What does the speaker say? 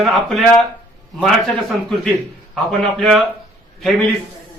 आपल्या महाराष्ट्राच्या संस्कृतीत आपण आपल्या फॅमिली.